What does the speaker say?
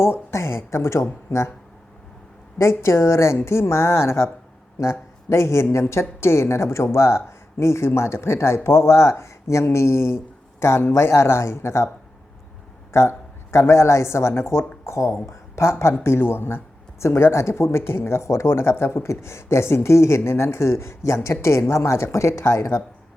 แตกท่านผู้ชมนะ ได้เจอแหล่งที่มานะครับนะได้เห็นอย่างชัดเจนนะท่านผู้ชมว่านี่คือมาจากประเทศไทย เพราะว่ายังมีการไว้อาลัยนะครับ การไว้อาลัยสวรรคตของพระพันปีหลวงนะซึ่งประยศอาจจะพูดไม่เก่งนะครับขอโทษนะครับถ้าพูดผิด แต่สิ่งที่เห็นในนั้นคืออย่างชัดเจนว่ามาจากประเทศไทยนะครับ